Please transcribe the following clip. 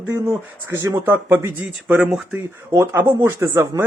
Людину, скажімо так, победить, перемогти. От, або можете завмерти.